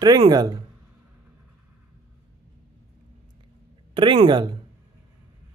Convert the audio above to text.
Triangle, triangle.